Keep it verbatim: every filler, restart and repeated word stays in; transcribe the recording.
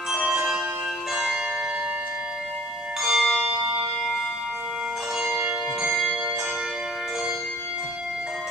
(no speech)